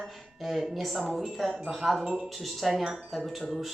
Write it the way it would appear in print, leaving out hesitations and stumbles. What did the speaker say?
Niesamowite wahadło czyszczenia tego, czego już